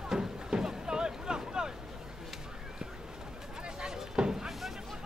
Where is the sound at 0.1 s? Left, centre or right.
Right.